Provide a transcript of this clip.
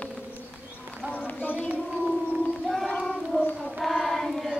Entendez-vous dans vos campagnes?